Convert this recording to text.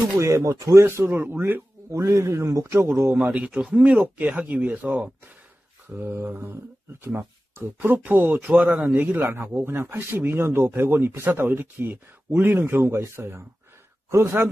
유튜브에 뭐 조회수를 올리는 목적으로 막 이렇게 좀 흥미롭게 하기 위해서 이렇게 막 프로프 주화라는 얘기를 안 하고 그냥 82년도 100원이 비싸다고 이렇게 올리는 경우가 있어요. 그런 사람들.